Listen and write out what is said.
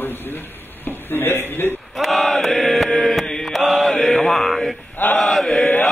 Come on.